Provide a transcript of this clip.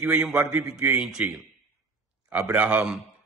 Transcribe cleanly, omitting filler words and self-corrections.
വർദ്ധിപ്പിക്കുകയും ചെയ്യും. അബ്രഹാം.